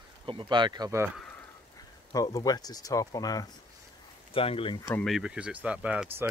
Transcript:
Got my bag cover, got the wettest tarp on earth dangling from me because it's that bad. So.